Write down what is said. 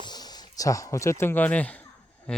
자, 어쨌든 간에.